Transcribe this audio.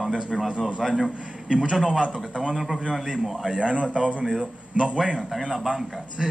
Donde se firmó hace 2 años. Y muchos novatos que están jugando en el profesionalismo allá en los Estados Unidos no juegan, están en las bancas.